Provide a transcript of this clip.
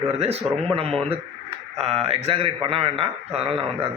வருது. ஸோ ரொம்ப நம்ம வந்து எக்ஸாகரேட் பண்ண வேண்டாம். ஸோ அதனால் நான் வந்து அது.